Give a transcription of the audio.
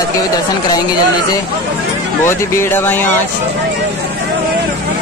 के भी दर्शन कराएंगे जल्दी से। बहुत ही भीड़ है भाई आज।